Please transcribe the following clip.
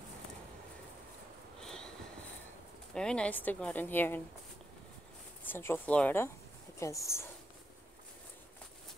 Very nice to garden here in Central Florida because